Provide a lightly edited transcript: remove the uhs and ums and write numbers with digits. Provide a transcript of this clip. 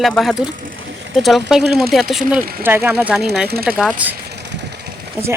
বাহাদুর। তো জলপাইগুড়ির মধ্যে এত সুন্দর জায়গা আমরা জানি না। এখানে একটা গাছ, এই যে।